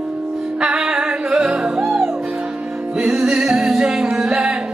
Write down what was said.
I know we're losing life.